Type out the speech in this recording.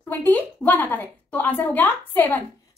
21 आता है, तो आंसर हो गया 7।